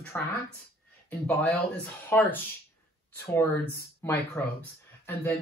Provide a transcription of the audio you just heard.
Tract, and bile is harsh towards microbes. And then